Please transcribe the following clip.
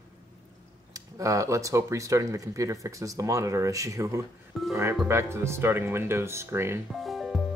Let's hope restarting the computer fixes the monitor issue. Alright, we're back to the starting Windows screen.